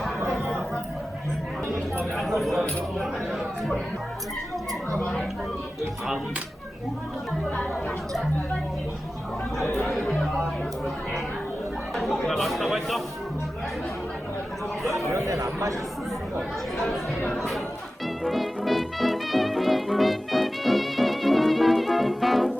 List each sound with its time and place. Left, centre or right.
0.3 s chatter: centre
2.1 s a sound: centre
3.0 s speech: centre
9.6 s speech: centre
11.9 s speech: centre
15.1 s speech: right
18.0 s music: centre